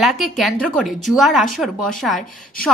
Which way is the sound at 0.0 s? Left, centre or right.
Centre.